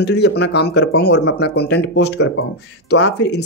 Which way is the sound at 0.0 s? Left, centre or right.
Left.